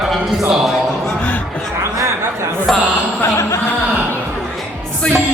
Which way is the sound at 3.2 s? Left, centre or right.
Left.